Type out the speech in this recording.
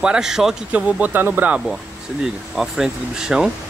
Para-choque que eu vou botar no brabo, ó. Se liga. Ó a frente do bichão.